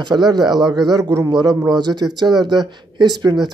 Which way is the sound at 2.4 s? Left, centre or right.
Right.